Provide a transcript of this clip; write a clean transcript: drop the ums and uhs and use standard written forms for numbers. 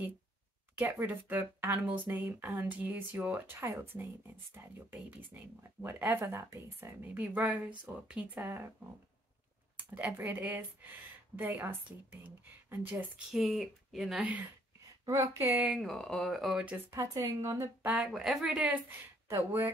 You get rid of the animal's name and use your child's name instead, your baby's name, whatever that be. So maybe Rose or Peter or whatever it is. They are sleeping, and just keep, you know, rocking or just patting on the back, whatever it is that works.